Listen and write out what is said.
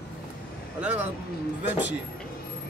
حالا بمشي.